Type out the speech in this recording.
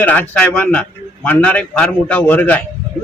राजसाहेबांना मानणारा एक फार मोठा वर्ग आहे.